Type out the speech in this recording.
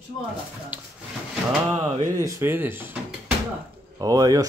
Čvaraka. A, vidiš, vidiš. Da. Ovo je još.